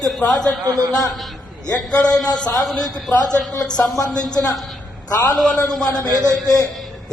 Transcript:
ప్రాజెక్టులున్నా ఎక్కడైనా సాగునీటి ప్రాజెక్టులకు సంబంధించిన కాలువలను మనం ఏదైతే